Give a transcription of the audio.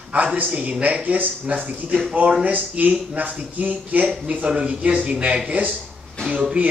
Άντρες και γυναίκες, ναυτικοί και πόρνες ή ναυτικοί και μυθολογικές γυναίκες, οι οποίες